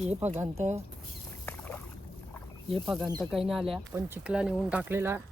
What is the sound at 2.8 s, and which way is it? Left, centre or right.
Speech, centre.